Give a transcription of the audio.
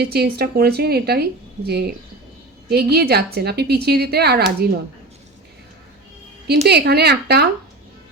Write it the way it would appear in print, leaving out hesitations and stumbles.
চেঞ্জটা করেছেন এটাই যে এগিয়ে যাচ্ছেন, আপনি পিছিয়ে দিতে আর রাজি নন। কিন্তু এখানে একটা